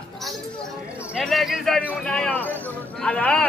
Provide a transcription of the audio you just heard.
என்ன சாமி உன் நியாயம்? அதான்.